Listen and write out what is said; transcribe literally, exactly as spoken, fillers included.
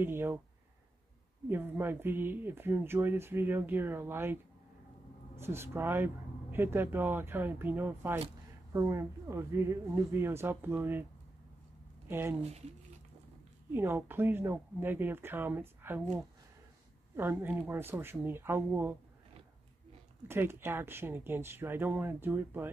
Video. If my video, if you enjoyed this video, give it a like, subscribe, hit that bell icon to be notified for when a video, new video is uploaded. And you know, please no negative comments. I will, on anywhere on social media, I will take action against you. I don't want to do it, but.